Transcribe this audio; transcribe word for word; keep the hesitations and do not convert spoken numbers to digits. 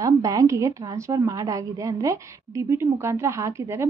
ಬ್ಯಾಂಕಿಗೆ ಟ್ರಾನ್ಸ್ಫರ್ ಮಾಡಾಗಿದೆ, ಅಂದರೆ D B T ಮುಖಾಂತರ ಹಾಕಿದ್ದಾರೆ.